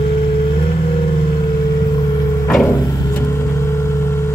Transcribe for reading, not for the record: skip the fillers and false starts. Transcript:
(no speech)